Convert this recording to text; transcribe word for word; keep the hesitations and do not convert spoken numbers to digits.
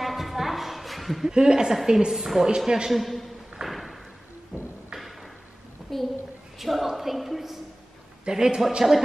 Fish. Who is a famous Scottish person? Me. Chili Pipers. The Red Hot Chili.